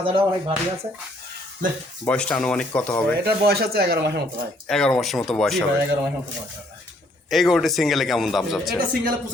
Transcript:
মাজাটা অনেক ভারী আছে। বয়সটা আনুমানিক কত হবে? এটার বয়স আছে 11 মাসের মতো ভাই। 11 মাসের মতো বয়স হবে। জি ভাই, 11 মাসের মতো বয়স হবে। এই গরুটি সিঙ্গেলে কেমন দাম যাচ্ছে? এটা সিঙ্গেল।